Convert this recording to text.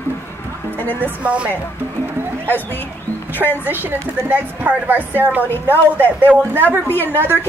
And in this moment, as we transition into the next part of our ceremony, know that there will never be another.